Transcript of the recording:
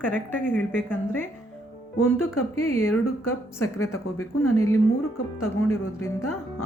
ಕರೆಕ್ಟಾಗಿ ಹೇಳಬೇಕಂದ್ರೆ 1 ಕಪ್ಗೆ 2 ಕಪ್ ಸಕ್ಕರೆ ತಗೋಬೇಕು. ನಾನಿಲ್ಲಿ 3 ಕಪ್ ತಗೊಂಡಿರೋದ್ರಿಂದ.